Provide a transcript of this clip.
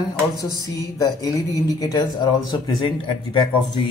Also see the LED indicators are also present at the back of the